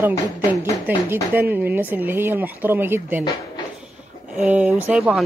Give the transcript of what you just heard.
جدا جدا جدا، من الناس اللي هي المحترمة جدا. وسايبه.